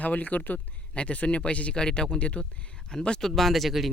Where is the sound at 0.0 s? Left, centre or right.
Left; by 3.9 s centre.